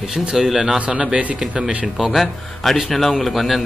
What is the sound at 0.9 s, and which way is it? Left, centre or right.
Speech, right.